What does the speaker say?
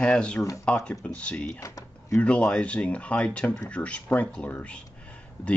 Hazard occupancy utilizing high temperature sprinklers, the